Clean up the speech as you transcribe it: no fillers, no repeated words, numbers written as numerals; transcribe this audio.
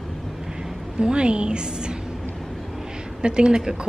Nice. Nothing like a